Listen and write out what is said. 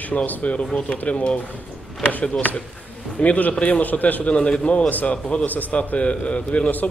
Починав свою роботу, отримував перший досвід. І мені дуже приємно, що теж людина не відмовилася, а погодилася стати довірною особою.